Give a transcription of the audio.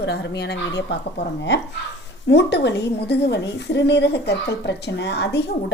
ஒரு அருமையான வீடியோ பார்க்க போகிறோங்க. மூட்டு வலி, முதுகு வலி, சிறுநீரக கற்கள் பிரச்சனை, அதிக உடல்